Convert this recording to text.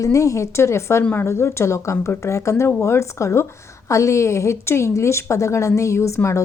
ಹೆಚ್ಚು ರೆಫರ್ ಮಾಡೋದು ಚಲೋ ಕಂಪ್ಯೂಟ್ರ್. ಯಾಕಂದ್ರೆ ವರ್ಡ್ಸ್ಗಳು ಅಲ್ಲಿ ಹೆಚ್ಚು ಇಂಗ್ಲೀಷ್ ಪದಗಳನ್ನೇ ಯೂಸ್ ಮಾಡೋದು.